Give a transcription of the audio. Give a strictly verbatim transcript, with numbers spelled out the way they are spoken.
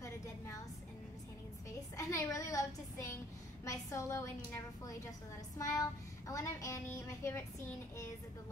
Put a dead mouse in Miss Hannigan's face. And I really love to sing my solo in You're Never Fully Dressed Without a Smile. And when I'm Annie, my favorite scene is the